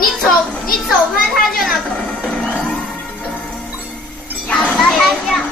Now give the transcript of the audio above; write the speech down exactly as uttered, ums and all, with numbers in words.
你走，你走开，他就那个。